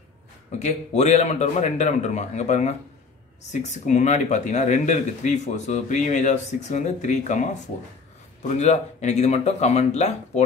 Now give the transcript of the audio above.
Okay, ஒரு element வருமா, ரெண்டு எலமெண்ட் வருமா? இங்கே பாருங்கள், சிக்ஸுக்கு முன்னாடி பார்த்தீங்கன்னா ரெண்டு இருக்குது, 3 4. So pre image of 6 வந்து 3, 4. புரிஞ்சுதா? எனக்கு இது மட்டும் கமெண்ட்டில் போட.